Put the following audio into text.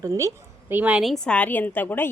ఉంటుంది. రిమైనింగ్ శారీ అంతా కూడా.